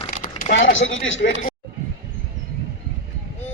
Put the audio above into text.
1237. Very good.